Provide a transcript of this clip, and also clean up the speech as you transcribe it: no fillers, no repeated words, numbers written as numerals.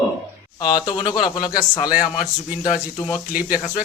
তো বন্ধুসকল, আপোনালোকে চালে আমাৰ জুবিন দাৰ যিটো মই ক্লিপ দেখাইছোঁ।